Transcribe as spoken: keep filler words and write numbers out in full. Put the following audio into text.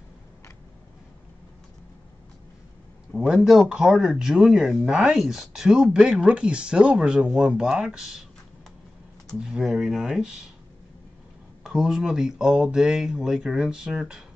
Wendell Carter Junior Nice. Two big rookie silvers in one box. Very nice. Kuzma, the all-day Laker insert.